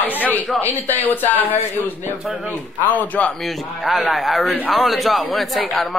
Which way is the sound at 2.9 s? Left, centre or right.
Left.